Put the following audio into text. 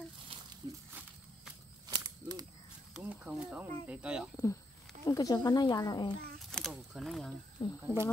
Đúng không tao mình để tao. Cái chuyện cái này rồi em. Có cái này.